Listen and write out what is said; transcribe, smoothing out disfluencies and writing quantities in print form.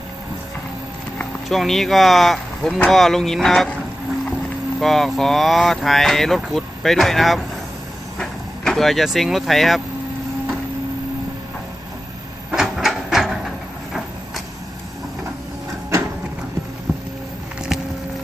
ช่วงนี้ก็ผมก็ลงหินนะครับ ก็ขอถ่ายรถขุดไปด้วยนะครับ เพื่อจะเซ็งรถไถครับ